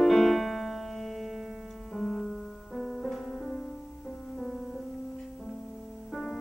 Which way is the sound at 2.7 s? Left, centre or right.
Centre.